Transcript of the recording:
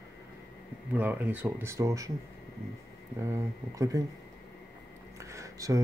without any sort of distortion or clipping. So